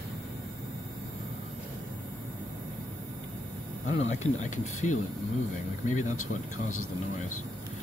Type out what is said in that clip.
I don't know, I can feel it moving. Like maybe that's what causes the noise.